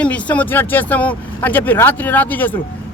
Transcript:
మీ ఇష్టం వచ్చినట్టు చేస్తాము అని చెప్పి రాత్రి రాత్రి చేస్తారు.